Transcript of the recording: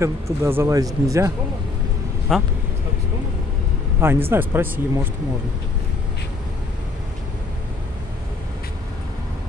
Туда залазить нельзя. А? А, не знаю, спроси, может, можно.